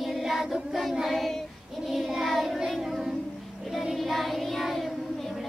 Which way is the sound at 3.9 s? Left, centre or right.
Centre.